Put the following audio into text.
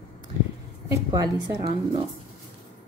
E quali saranno.